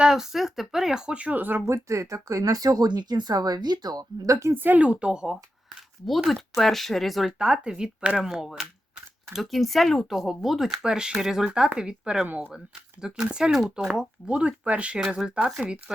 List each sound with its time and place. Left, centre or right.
0.0 s speech: centre; by 1.6 s right
1.6 s speech: right
4.5 s speech: right; by 5.4 s centre
6.1 s speech: centre
7.3 s speech: centre